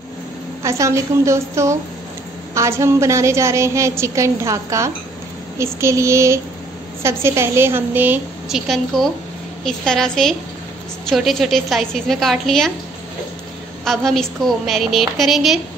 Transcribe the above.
अस्सलाम वालेकुम दोस्तों, आज हम बनाने जा रहे हैं चिकन ढाका। इसके लिए सबसे पहले हमने चिकन को इस तरह से छोटे छोटे स्लाइसेस में काट लिया। अब हम इसको मैरिनेट करेंगे।